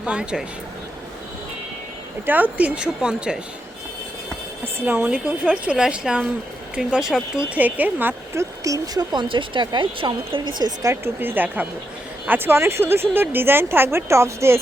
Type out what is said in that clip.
50, এটাও 350। আসসালামু আলাইকুম স্যার, চলে আসলাম টুইঙ্কল শপ 2 থেকে। মাত্র 350 টাকায় চমৎকার কিছু skirt two piece দেখাবো। আজকে অনেক সুন্দর সুন্দর ডিজাইন থাকবে, টপস দিয়ে।